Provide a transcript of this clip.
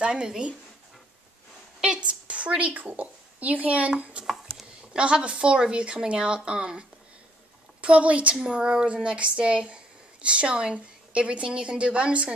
iMovie. It's pretty cool. You can, and I'll have a full review coming out probably tomorrow or the next day, just showing everything you can do, but I'm just going